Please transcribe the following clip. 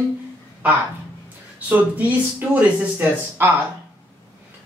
R. So these two resistors are